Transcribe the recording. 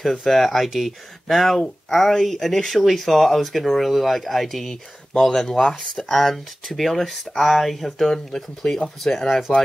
Of ID. Now, I initially thought I was going to really like ID more than Last, and to be honest, I have done the complete opposite, and I've liked